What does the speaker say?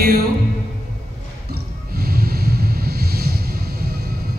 You.